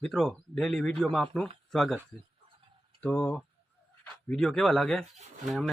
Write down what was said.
મિત્રો, ડેલી વિડીયોમાં આપનું સ્વાગત છે. તો વિડીયો કેવા લાગે અને અમને.